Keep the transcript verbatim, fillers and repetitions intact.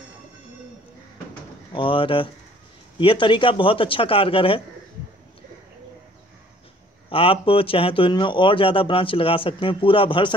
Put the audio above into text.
और ये तरीका बहुत अच्छा कारगर है। आप चाहें तो इनमें और ज़्यादा ब्रांच लगा सकते हैं, पूरा भर सकते।